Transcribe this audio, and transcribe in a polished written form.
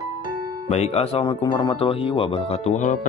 Baik, assalamualaikum warahmatullahi wabarakatuh. Halo.